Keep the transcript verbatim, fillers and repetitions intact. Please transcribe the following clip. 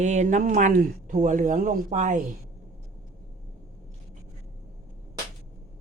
น้ำมันถั่วเหลืองลงไป